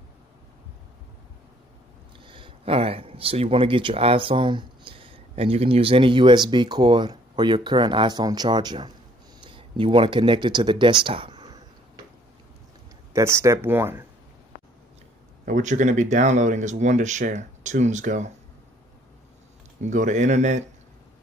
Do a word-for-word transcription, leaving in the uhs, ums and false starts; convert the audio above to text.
Alright, so you want to get your iPhone, and you can use any U S B cord or your current iPhone charger. You want to connect it to the desktop. That's step one. Now what you're gonna be downloading is Wondershare TunesGo. You can go to internet.